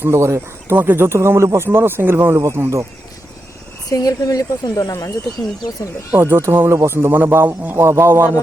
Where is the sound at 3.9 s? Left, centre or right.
Left.